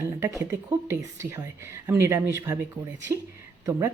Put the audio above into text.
ডালনাটা খেতে খুব টেস্টি হয়। আমি নিরামিষভাবে করেছি, তোমরা।